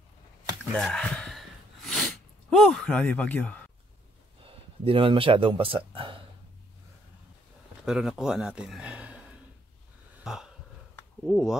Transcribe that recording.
Whew, grabe bagyo. Di naman masyadong basa. Pero nakuha natin. Ah. Oh, wow.